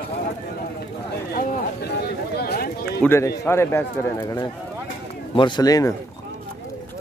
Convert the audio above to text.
اݙے ݙیکھ سارے بحث کرے نہ کھڑے۔ مرسلین۔